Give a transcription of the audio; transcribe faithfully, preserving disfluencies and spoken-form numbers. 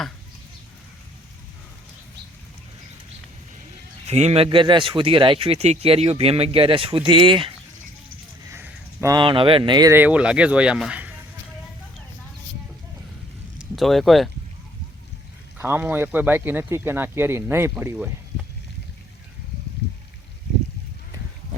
ભીમ અગિયારસ સુધી રાખવી હતી કેરીઓ, ભીમ અગિયારસ સુધી, પણ હવે નહીં રહે એવું લાગે જ હોય આમાં. જો એ કોઈ ખામો એ કોઈ બાકી નથી કે ના કેરી નહીં પડી હોય.